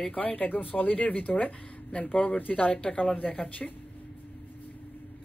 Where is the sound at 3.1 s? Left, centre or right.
Left.